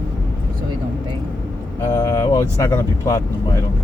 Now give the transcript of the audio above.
So we don't pay. Well, it's not gonna be platinum, I don't.